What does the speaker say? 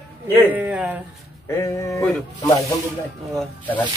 Ye. Koyɗum. Ma alhamdulillah. Tana.